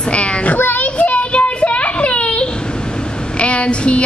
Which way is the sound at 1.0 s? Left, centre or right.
Left.